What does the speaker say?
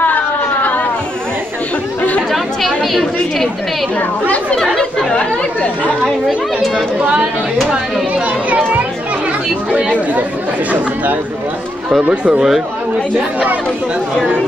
Don't take me, just take the baby. Funny, funny. Easy, quick. That looks that way.